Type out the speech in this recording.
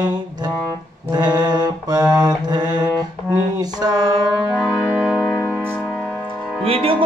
ध ध प ध नी सा। वीडियो को।